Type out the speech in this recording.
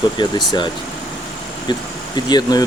150. Під'єдную.